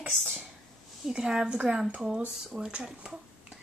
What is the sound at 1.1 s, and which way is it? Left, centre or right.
Speech, centre.